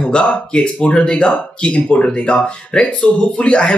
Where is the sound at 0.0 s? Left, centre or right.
Left.